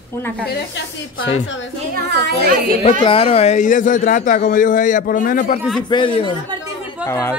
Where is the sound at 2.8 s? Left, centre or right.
Left.